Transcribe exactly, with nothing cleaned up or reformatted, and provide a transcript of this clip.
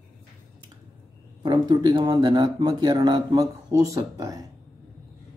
परम त्रुटि का मान धनात्मक या ऋणात्मक हो सकता है।